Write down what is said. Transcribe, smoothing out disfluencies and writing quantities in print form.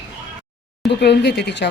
लिंबू पिळून घेते तिच्यावर.